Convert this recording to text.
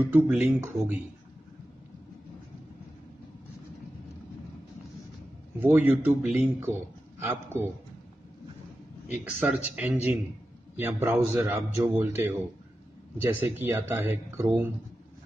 YouTube link होगी। वो YouTube link को आपको एक सर्च इंजन या ब्राउज़र आप जो बोलते हो, जैसे कि आता है क्रोम,